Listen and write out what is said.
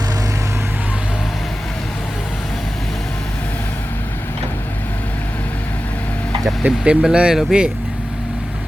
จับเต็มๆไปเลยลูกพี่